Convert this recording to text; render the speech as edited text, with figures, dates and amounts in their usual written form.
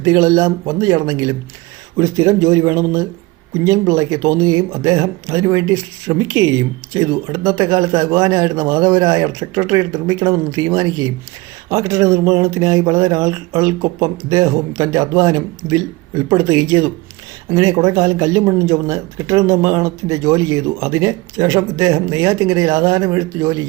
സിദ്ധികളെല്ലാം വന്നു ചേർന്നെങ്കിലും ഒരു സ്ഥിരം ജോലി വേണമെന്ന് കുഞ്ഞൻപിള്ളയ്ക്ക് തോന്നുകയും അദ്ദേഹം അതിനുവേണ്ടി ശ്രമിക്കുകയും ചെയ്തു. അന്നത്തെ കാലത്ത് അഭിമാനമായിരുന്ന മാധവരായർ സെക്രട്ടേറിയറ്റ് നിർമ്മിക്കണമെന്ന് തീരുമാനിക്കുകയും ആ കെട്ടിട നിർമ്മാണത്തിനായി പലതരം ആളുകൾക്കൊപ്പം ഇദ്ദേഹവും തന്റെ അധ്വാനം ഇതിൽ ഉൾപ്പെടുത്തുകയും ചെയ്തു. അങ്ങനെ കുറേ കാലം കല്ലും മണ്ണും ചുമന്ന് കെട്ടിട നിർമ്മാണത്തിന്റെ ജോലി ചെയ്തു. അതിന് ശേഷം ഇദ്ദേഹം നെയ്യാറ്റിൻകരയിൽ ആധാരമെഴുത്ത് ജോലി.